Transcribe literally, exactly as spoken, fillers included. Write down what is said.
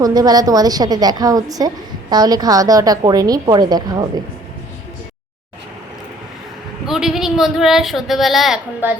সন্ধেবেলা তোমাদের সাথে দেখা হচ্ছে, তাহলে খাওয়া দাওয়াটা করে নিই, পরে দেখা হবে। গুড ইভিনিং বন্ধুরা, সন্ধ্যেবেলা এখন বাজে।